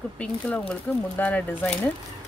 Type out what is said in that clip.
பிங்க்கில் உங்களுக்கு முந்தான டிசைனு.